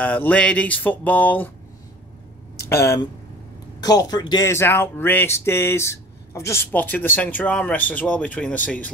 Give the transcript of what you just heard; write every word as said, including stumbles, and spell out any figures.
Uh, ladies football, um, corporate days out, race days. I've just spotted the centre armrest as well between the seats.